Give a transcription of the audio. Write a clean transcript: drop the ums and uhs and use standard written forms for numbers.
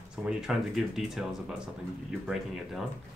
So when you're trying to give details about something, you're breaking it down.